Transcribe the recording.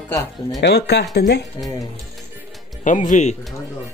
Carta, né? É uma carta, né? É. Vamos ver.